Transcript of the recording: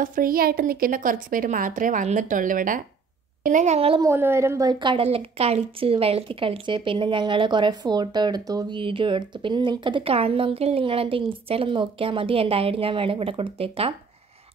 Free ആയിട്ട് നിൽക്കുന്ന കുറച്ച് പേര് മാത്രമേ വന്നിട്ടുള്ളൂ ഇവിടെ. പിന്നെ ഞങ്ങൾ മൂന്നുപേരും പോയി കടലിലൊക്കെ കളിച്ച് വെള്ളത്തിൽ കളിച്ച് പിന്നെ ഞങ്ങൾ കുറേ ഫോട്ടോ എടുത്തു, വീഡിയോ എടുത്തു. പിന്നെ നിങ്ങൾക്കത് കാണണമെങ്കിൽ നിങ്ങളെന്റെ ഇൻസ്റ്റയിൽ നോക്കിയാൽ മതി. എന്റെ ID ഞാൻ വേണമെങ്കിൽ ഇവിടെ കൊടുത്തേക്കാം.